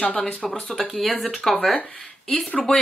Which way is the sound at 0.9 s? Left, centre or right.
Centre.